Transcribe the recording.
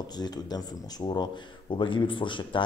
زيت قدام في الماسورة، وبجيب الفرشة بتاعتي.